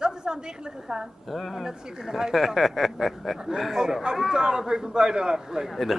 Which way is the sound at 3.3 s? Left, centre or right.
Centre.